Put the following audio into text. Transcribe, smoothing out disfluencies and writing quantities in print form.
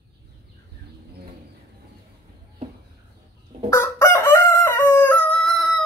(no speech)